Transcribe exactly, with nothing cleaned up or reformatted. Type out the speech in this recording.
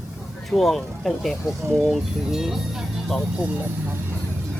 ช่วงตั้งแต่หกโมงถึง สองทุ่มนะครับ